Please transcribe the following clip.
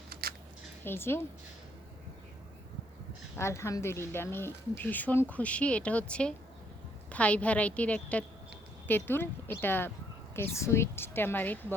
এই যে আলহামদুলিল্লাহ, আমি ভীষণ খুশি। এটা হচ্ছে থাই ভ্যারাইটির একটা তেঁতুল, এটাকে সুইট ট্যামারিন।